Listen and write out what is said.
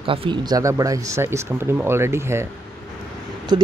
काफ़ी ज़्यादा बड़ा हिस्सा इस कंपनी में ऑलरेडी है। तो।